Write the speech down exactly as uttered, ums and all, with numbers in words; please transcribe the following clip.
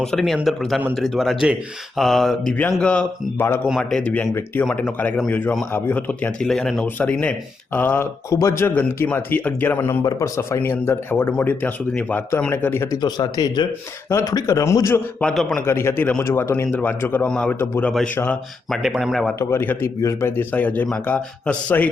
નવસારીની અંદર પ્રધાનમંત્રી દ્વારા જે અ, દિવ્યાંગ બાળકો માટે, દિવ્યાંગ વ્યક્તિઓ માટેનો કાર્યક્રમ યોજવામાં આવ્યો હતો, ત્યાંથી લઈ અને નવસારીને અ, ખૂબ જ ગંદકીમાંથી અગિયારમા નંબર પર સફાઈની અંદર એવોર્ડ મળ્યો ત્યાં સુધીની વાતો એમણે કરી હતી. તો સાથે જ અ, થોડીક રમૂજ વાતો પણ કરી હતી. રમૂજ વાતોની અંદર વાત જો કરવામાં આવે તો ભૂરાભાઈ શાહ માટે પણ એમણે વાતો કરી હતી, પિયુષભાઈ દેસાઈ, અજય માકા સહિત.